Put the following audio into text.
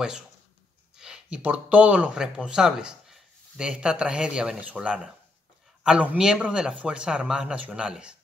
Eso y por todos los responsables de esta tragedia venezolana, a los miembros de las Fuerzas Armadas Nacionales.